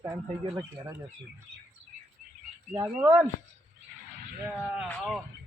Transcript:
Time થઈ ગયો એટલે ઘેર જ હશે. આગેવાન. આવો.